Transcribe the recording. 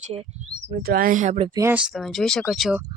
છે. મિત્રો, અહીં આપણે ભેંસ તમે જોઈ શકો છો.